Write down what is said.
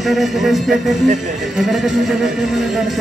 Pada Kedai Setia Kopi agar dapat menjaga keamanan dan